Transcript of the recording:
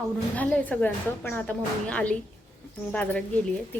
आवरून झालं आहे सगळ्यांचं, पण आता मम्मी आली, बाजारात गेली आहे ती.